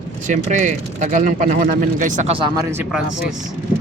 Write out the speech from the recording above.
Siyempre, tagal ng panahon namin guys, nakasama rin si Francis.